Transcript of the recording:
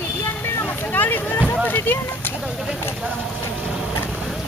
Dian be lama sekali, bola satu di Dian.